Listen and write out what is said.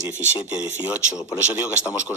17, 18. Por eso digo que estamos.